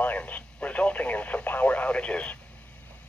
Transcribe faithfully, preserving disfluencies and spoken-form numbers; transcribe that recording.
Lines, resulting in some power outages.